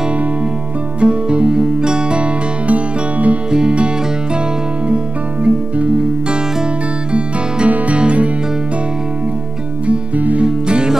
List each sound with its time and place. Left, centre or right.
1.0 s music: right
1.6 s music: right
2.7 s music: right
4.8 s music: right
7.1 s music: right
10.1 s music: right
10.4 s music: right